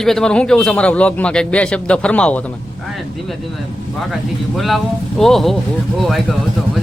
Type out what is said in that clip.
ભાઈ, તમારું શું કેવું છે અમારા વ્લોગમાં? કંઈક બે શબ્દ ફરમાવો તમે. કાંઈ ધીમે ધીમે બાકા જીકી બોલાવો. ઓહો હો. બહુ આગળ હતો.